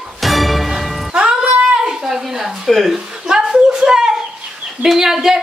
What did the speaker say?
Anmwey! Sa w gen la? Ey! M ap toufe! Beni al dèyè.